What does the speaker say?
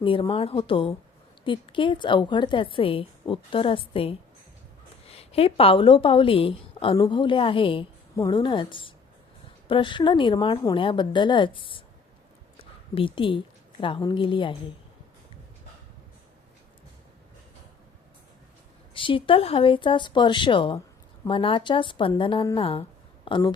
निर्माण होतो तितकेच अवघड त्याचे उत्तर असते. हे पावलोपावली अनुभवले आहे, म्हणूनच प्रश्न निर्माण होण्याबद्दलच भीती राहून गेली आहे. शीतल हवेचा स्पर्श मनाच्या स्पंदनांना.